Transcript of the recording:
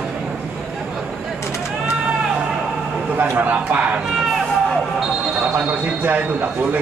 Itu kan harapan. Harapan Persija itu tidak boleh.